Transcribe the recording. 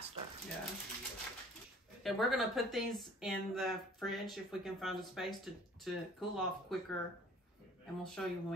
Yeah. And we're gonna put these in the fridge if we can find a space to cool off quicker, and we'll show you when